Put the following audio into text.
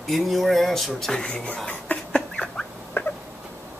In your ass or taking them out?